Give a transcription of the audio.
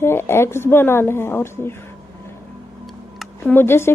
X बनाना है और सिर्फ मुझे सिर्फ।